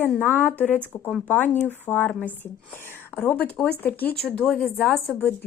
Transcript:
На турецьку компанію Farmasi. Робить ось такі чудові засоби.